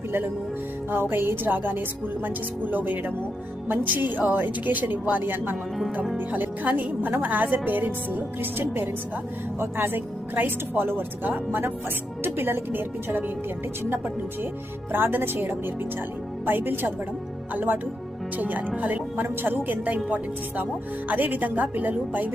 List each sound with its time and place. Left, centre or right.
0.9 s speech: right
14.9 s speech: right